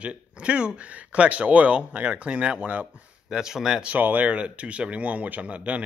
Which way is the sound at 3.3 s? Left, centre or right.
Centre.